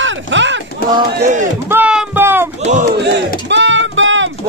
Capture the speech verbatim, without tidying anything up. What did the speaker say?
हर हर बम बम बम बम।